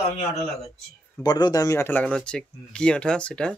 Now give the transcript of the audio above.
আমি আঠা লাগাচ্ছি। বর্ডারও দামি আঠা লাগানো হচ্ছে। কি আঠা সেটা?